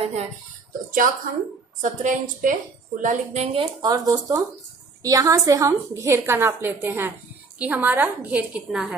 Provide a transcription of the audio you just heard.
है। तो चौक हम 17 इंच पे खुला लिख देंगे। और दोस्तों यहाँ से हम घेर का नाप लेते हैं कि हमारा घेर कितना है।